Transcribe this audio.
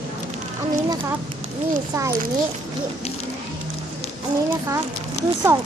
อันนี้นะครับ นี่ใส่นี้ อันนี้นะคะ คือสอง